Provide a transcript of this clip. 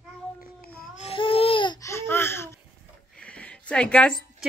So I got.